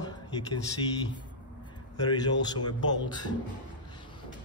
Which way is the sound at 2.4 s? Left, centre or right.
Centre.